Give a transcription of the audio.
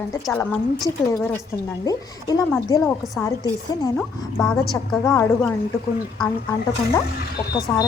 అంటే చాలా మంచి ఫ్లేవర్ వస్తుందండి. ఇలా మధ్యలో ఒకసారి తీసి నేను బాగా చక్కగా అడుగు అంటకుండా ఒక్కసారి.